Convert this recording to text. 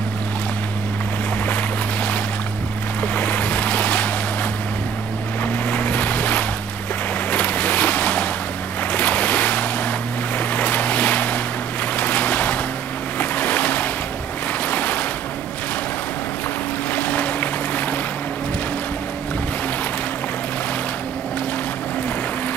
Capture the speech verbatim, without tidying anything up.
(no speech)